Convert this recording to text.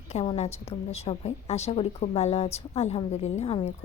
কেমন আছো তোমরা সবাই? আশা করি খুব ভালো আছো। আলহামদুলিল্লাহ, আমিও খুব।